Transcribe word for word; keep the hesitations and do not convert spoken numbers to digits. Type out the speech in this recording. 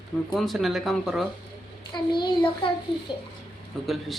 তুমি কোন চ্যানেলে কাম করো? আমি লোকাল ফিশে। লোকাল।